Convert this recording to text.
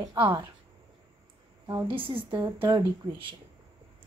R. Now this is the third equation.